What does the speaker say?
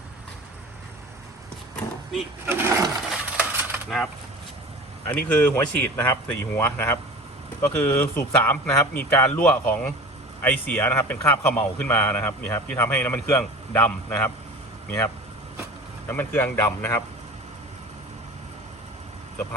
นี่ นะครับ อันนี้คือหัวฉีดนะครับสี่หัวนะครับ ก็คือสูบ3นะครับ มีการรั่วของไอเสียนะครับ เป็นคราบเขม่าขึ้นมานะครับนี่ครับที่ทำให้น้ำมันเครื่องดำนะครับ นี่ครับ น้ำมันเครื่องดำนะครับ